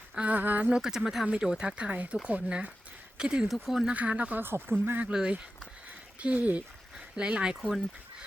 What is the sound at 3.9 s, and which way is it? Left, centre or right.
Speech, right.